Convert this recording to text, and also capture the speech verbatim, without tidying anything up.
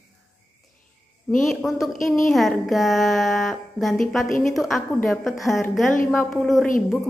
Ini untuk ini harga ganti plat ini tuh aku dapat harga lima puluh ribu.